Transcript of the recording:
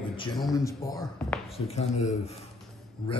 The gentleman's bar, so kind of.